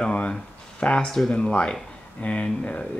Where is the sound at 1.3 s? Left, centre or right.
Left.